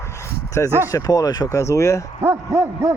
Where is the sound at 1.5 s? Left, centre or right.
Left.